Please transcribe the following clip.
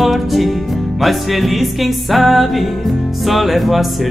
Mais feliz, quem sabe, só levo a certeza.